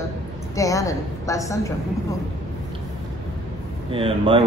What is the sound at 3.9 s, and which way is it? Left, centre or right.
Speech, centre.